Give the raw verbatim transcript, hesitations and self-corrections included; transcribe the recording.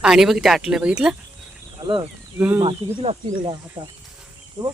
पाणी बघ किती आटलं, बघितलं? आलं. माती किती लागतील याला आता? हे बघ.